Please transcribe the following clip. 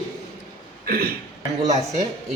গুলো আছে।